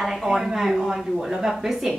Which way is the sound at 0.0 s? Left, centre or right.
Centre.